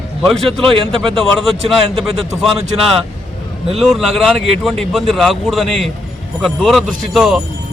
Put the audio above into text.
భవిష్యత్తులో ఎంత పెద్ద వరద వచ్చినా, ఎంత పెద్ద తుఫాను వచ్చినా నెల్లూరు నగరానికి ఎటువంటి ఇబ్బంది రాకూడదని ఒక దూరదృష్టితో.